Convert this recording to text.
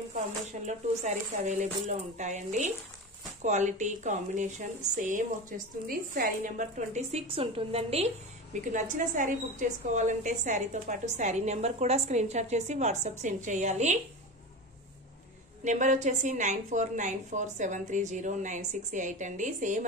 కాంబినేషన్లో టూ శారీస్ అవైలబుల్లో ఉంటాయండి. Quality combination same వచ్చేస్తుంది. శారీ నెంబర్ 26 ఉంటుందండి. మీకు నచ్చిన శారీ బుక్ చేసుకోవాలంటే శారీతో పాటు శారీ నెంబర్ కూడా స్క్రీన్ షాట్ చేసి వాట్సాప్ సెండ్ చేయాలి. నెంబర్ వచ్చేసి 9494730968 అండి. సేమ్.